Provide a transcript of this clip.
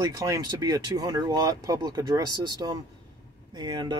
It claims to be a 200 watt public address system, and